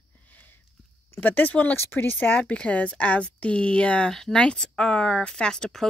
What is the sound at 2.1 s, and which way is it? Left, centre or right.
Speech, left.